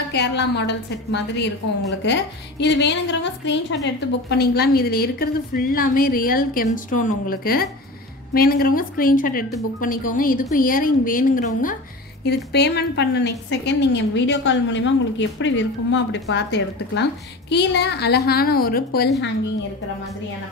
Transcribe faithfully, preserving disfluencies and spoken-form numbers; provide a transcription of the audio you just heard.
Kerala model set மாதிரி இருக்கும் உங்களுக்கு. இது வேணுங்கிறவங்க ஸ்க்ரீன்ஷாட் எடுத்து புக் பண்ணிக்கலாம். இதில் இருக்கிறது ஃபுல்லாமே ரியல் கெம்ஸ்டோன் உங்களுக்கு. வேணுங்கிறவங்க ஸ்க்ரீன்ஷாட் எடுத்து புக் பண்ணிக்கோங்க. இதுக்கும் இயரிங் வேணுங்கிறவங்க இதுக்கு பேமெண்ட் பண்ண நெக்ஸ்ட் செகண்ட் நீங்கள் வீடியோ கால் மூலிமா உங்களுக்கு எப்படி விருப்பமோ அப்படி பார்த்து எடுத்துக்கலாம். கீழே அழகான ஒரு பெர்ல் ஹேங்கிங் இருக்கிற மாதிரியான.